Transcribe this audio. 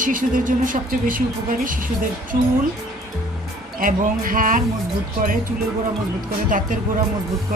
শিশুদের জন্য সবচেয়ে বেশি উপকারী। শিশুদের চুল এবং হাড় মজবুত করে, চুলের গোড়া মজবুত করে, দাঁতের গোড়া মজবুত করে।